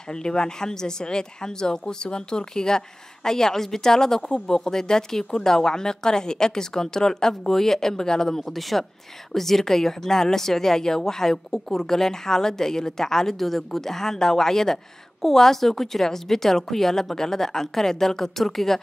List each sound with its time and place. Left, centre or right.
0.1 s a woman's voice: centre